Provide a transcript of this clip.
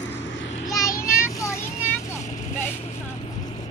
Ya, ini aku, ini aku. Enggak, itu sama.